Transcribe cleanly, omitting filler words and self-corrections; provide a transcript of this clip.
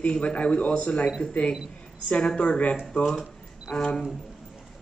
But I would also like to thank Senator Recto.